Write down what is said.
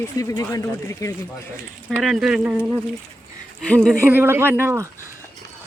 പിന്നെ കണ്ടുമുട്ടിരിക്കുകയായിരിക്കും. വേറെ രണ്ടുപേരുണ്ടായിരുന്നു. എന്റെ ദൈവം, ഇവിടെ വന്നുള്ള.